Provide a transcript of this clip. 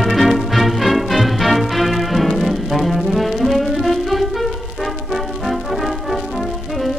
(no speech)